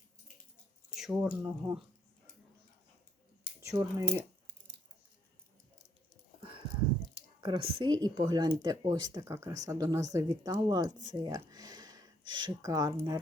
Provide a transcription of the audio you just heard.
Чорної краси. І погляньте, ось така краса до нас завітала. Це шикарна.